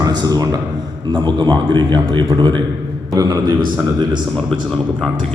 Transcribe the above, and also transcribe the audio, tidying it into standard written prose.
കാണിച്ചതുകൊണ്ട് നമുക്കും ആഗ്രഹിക്കാൻ പ്രിയപ്പെട്ടവരെ, ലോകങ്ങൾ ദൈവസന്നിധിയിൽ സമർപ്പിച്ച് നമുക്ക് പ്രാർത്ഥിക്കാം.